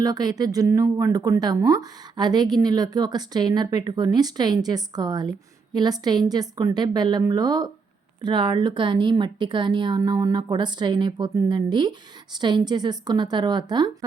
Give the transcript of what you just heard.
అయితే జున్ను వండుకుంటామో అదే గిన్నెలోకి ఒక స్ట్రెయినర్ పెట్టుకొని స్ట్రెయిన్ చేసుకోవాలి. ఇలా స్ట్రెయిన్ చేసుకుంటే బెల్లంలో రాళ్ళు కానీ మట్టి కానీ ఏమన్నా ఉన్నా కూడా స్ట్రెయిన్ అయిపోతుందండి. స్ట్రెయిన్ చేసేసుకున్న తర్వాత.